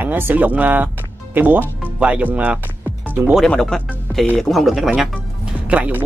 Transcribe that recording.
Sử dụng cây búa và dùng búa để mà đục á thì cũng không được nha các bạn nha. Các bạn dùng.